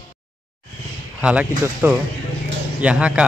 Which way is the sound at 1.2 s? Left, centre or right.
Centre.